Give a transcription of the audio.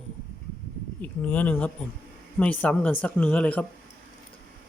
อีกเนื้อหนึ่งครับผม ไม่ซ้ำกันสักเนื้อเลยครับ